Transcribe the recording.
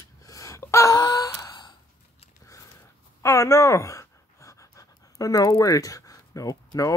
Ah! Oh, no. Oh, no, wait. No, no.